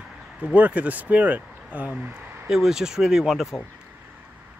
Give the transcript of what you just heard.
The work of the Spirit. It was just really wonderful.